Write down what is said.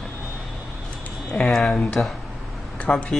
And copy.